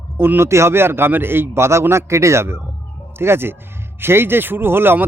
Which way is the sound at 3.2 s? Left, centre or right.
Right.